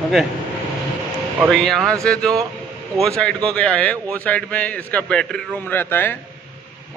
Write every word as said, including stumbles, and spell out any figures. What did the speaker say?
Okay, और यहाँ से जो वो साइड को गया है वो साइड में इसका बैटरी रूम रहता है।